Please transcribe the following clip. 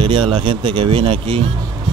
Alegría de la gente que viene aquí.